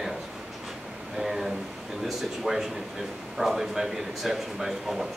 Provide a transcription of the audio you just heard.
And in this situation, it probably may be an exception based upon what